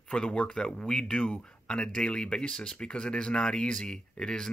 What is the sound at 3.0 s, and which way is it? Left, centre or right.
Speech, left.